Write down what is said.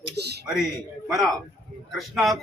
మరి మన కృష్ణా.